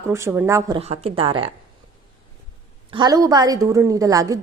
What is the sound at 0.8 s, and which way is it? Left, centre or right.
Speech, right.